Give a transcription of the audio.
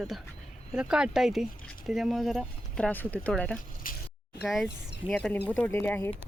आता त्याला काटा येते, त्याच्यामुळे जरा त्रास होते तोडायला. गायज, मी आता लिंबू तोडलेले आहेत.